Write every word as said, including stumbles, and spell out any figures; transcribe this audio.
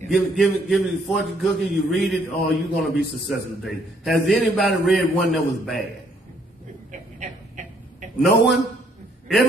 Give, give, give me a fortune cookie, you read it, oh, you're gonna be successful today. Has anybody read one that was bad? No one?